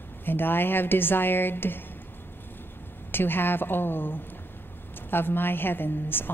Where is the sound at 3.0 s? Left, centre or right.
Left.